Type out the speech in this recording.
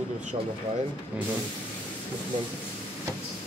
Schal noch rein. Und dann muss man.